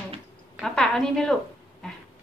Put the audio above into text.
หมาป่าเอานี่ไหมลูกอ่ะ